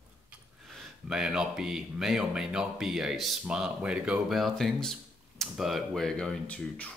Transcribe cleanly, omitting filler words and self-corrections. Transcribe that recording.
May or may not be a smart way to go about things, but we're going to